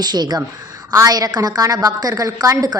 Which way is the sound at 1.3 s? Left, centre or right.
Right.